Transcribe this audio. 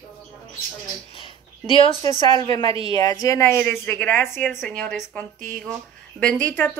Amén. Dios te salve María, llena eres de gracia, el Señor es contigo. Bendita tú